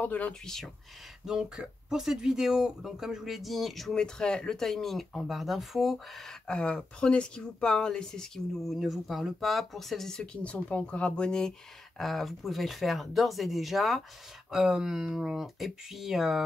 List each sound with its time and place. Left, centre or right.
0.0 s speech: left
0.3 s speech: centre
1.2 s speech: centre
6.4 s speech: centre